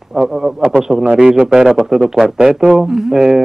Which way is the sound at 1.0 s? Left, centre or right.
Right.